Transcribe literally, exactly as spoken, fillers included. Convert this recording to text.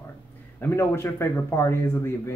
Let me know what your favorite part is of the event.